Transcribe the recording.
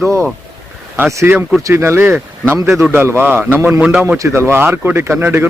ಆ CM ಕುರ್ಚಿನಲ್ಲಿ ನಮ್ದೇ ದುಡ್ಡಲ್ವಾ? ನಮ್ಮನ್ನು ಮುಂಡ ಮುಚ್ಚಿದಲ್ವಾ? 6 ಕೋಟಿ ಕನ್ನಡಿಗರು.